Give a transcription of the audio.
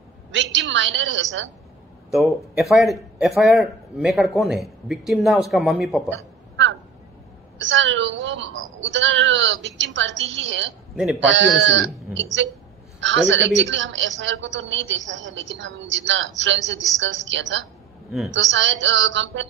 Victim minor है sir. तो FIR maker कौन है, विक्टिम ना उसका मम्मी पापा? हाँ सर, वो उधर विक्टिम पार्टी ही है। नहीं, पार्टी होने से भी। एग्जैक्ट, हाँ सर, एग्जैक्टली हम एफआईआर को तो नहीं देखा है, लेकिन हम जितना फ्रेंड से डिस्कस किया था तो शायद कंप्लेंट।